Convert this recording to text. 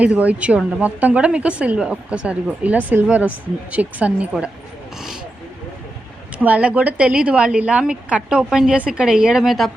ఇదిగో ఇచ్చి ఉండు, మొత్తం కూడా మీకు సిల్వర్. ఒక్కసారి ఇలా సిల్వర్ వస్తుంది చెక్స్ అన్నీ కూడా. వాళ్ళకు కూడా తెలియదు, వాళ్ళు ఇలా మీకు కట్ట ఓపెన్ చేసి ఇక్కడ వేయడమే తప్ప.